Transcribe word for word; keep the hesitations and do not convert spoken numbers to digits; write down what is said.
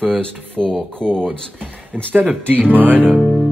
First four chords. Instead of D minor,